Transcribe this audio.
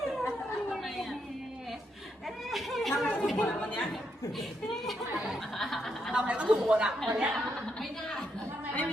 ทำไมก็ถูกหมดวันเนี้ย ทำอะไรก็ถูกหมดอ่ะวันเนี้ย ไม่ได้ ไม่